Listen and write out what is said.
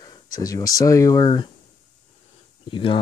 It says US Cellular. You got